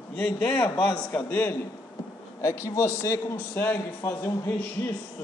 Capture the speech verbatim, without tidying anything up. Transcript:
E a ideia básica dele é que você consegue fazer um registro.